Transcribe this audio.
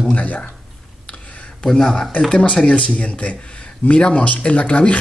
Guna Yala. Pues nada, el tema sería el siguiente. Miramos en la clavija.